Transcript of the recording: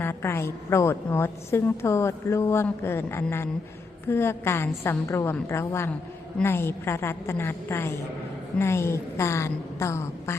ตรัยโปรดงดซึ่งโทษล่วงเกินอันนั้น เพื่อการสำรวมระวังในพระรัตนตรัยในการต่อไป